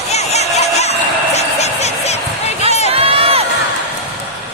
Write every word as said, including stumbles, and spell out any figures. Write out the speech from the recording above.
Yeah, yeah, yeah, yeah. Sit, sit, sit, sit. Very good.